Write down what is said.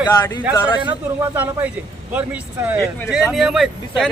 गाडी त्या सगळ्यांना तुरुंगवास झाला पाहिजे. बरं, मी जे नियम आहेत त्या.